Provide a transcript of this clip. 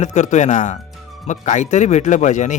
करतोय ना, मग काहीतरी भेटलं पाहिजे. आणि.